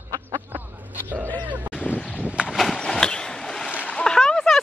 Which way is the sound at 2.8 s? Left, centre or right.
Centre.